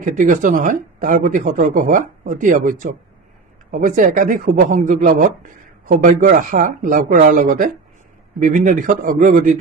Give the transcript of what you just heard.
ক্ষতিগ্ৰস্ত নহয় তাৰ প্ৰতি সতৰ্ক হোৱা অতি আৱশ্যক। অৱশ্যে একাধিক শুভ সংযোগ লাভত সৌভাগ্যৰ আশা লাভ কৰাৰ লগতে বিভিন্ন দিশত অগ্ৰগতি।